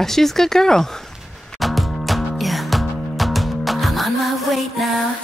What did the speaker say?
She's a good girl. Yeah, I'm on my way now.